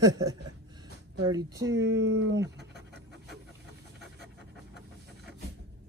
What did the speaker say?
32.